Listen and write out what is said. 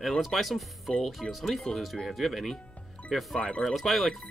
And let's buy some full heals. How many full heals do we have? Do we have any? We have 5. All right, let's buy like